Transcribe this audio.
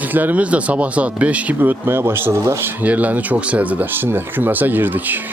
Kekliklerimiz de sabah saat 5 gibi ötmeye başladılar. Yerlerini çok sevdiler. Şimdi kümese girdik.